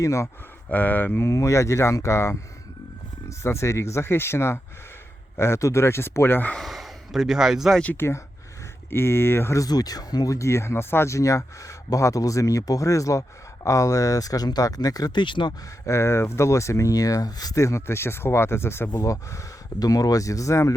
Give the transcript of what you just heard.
Моя ділянка на цей рік захищена. Тут, до речі, з поля прибігають зайчики і гризуть молоді насадження. Багато лози мені погризло, але, скажімо так, не критично. Вдалося мені встигнути ще сховати це все було до морозів в землю.